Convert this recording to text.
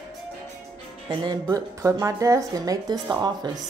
And then put my desk and make this the office.